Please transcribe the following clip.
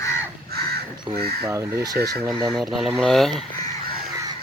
അപ്പോൾ പ്രാവിന്റെ വിശേഷങ്ങൾ എന്താണെന്ന് പറഞ്ഞാൽ നമ്മൾ.